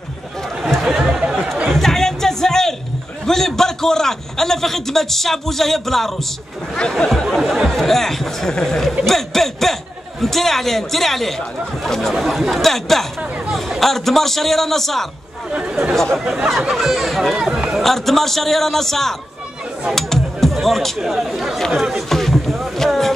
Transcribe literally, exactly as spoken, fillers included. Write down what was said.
تحيا الجزائر. قولي برك وراه أنا في خدمة الشعب وزاهي بلاروس. آه به به به نتري عليه نتري عليه. به به أرض marche arrière نصار، أرض marche arrière نصار. أوكي.